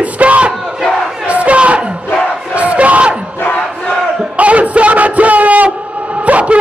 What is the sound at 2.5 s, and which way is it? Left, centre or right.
Crowd, right.